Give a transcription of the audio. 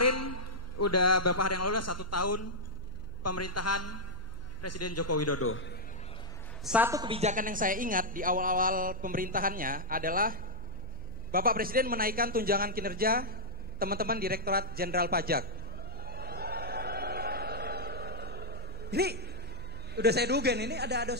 Udah beberapa hari yang lalu, 1 tahun pemerintahan Presiden Joko Widodo. Satu kebijakan yang saya ingat di awal-awal pemerintahannya adalah Bapak Presiden menaikkan tunjangan kinerja teman-teman Direktorat Jenderal Pajak. Ini udah saya duga ini ada.